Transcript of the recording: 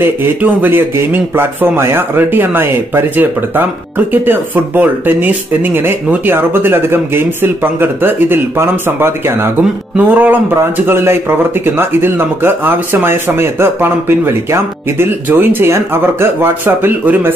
ഏറ്റവും വലിയ gaming പ്ലാറ്റ്ഫോമായ ready അണ്ണായെ പരിചയപ്പെടുത്താം. Cricket, football, tennis എന്നിങ്ങനെ 160-ലധികം ഗെയിംസിൽ പങ്കെടുത്ത് ഇതിൽ പണം സമ്പാദിക്കാനാകും. 100ഓളം ബ്രാഞ്ചുകളിലായി പ്രവർത്തിക്കുന്ന ഇതിൽ നമുക്ക് ആവശ്യമായ സമയത്ത് പണം പിൻവലിക്കാം. ഇതിൽ ജോയിൻ ചെയ്യാൻ അവർക്ക് വാട്സാപ്പിൽ ഒരു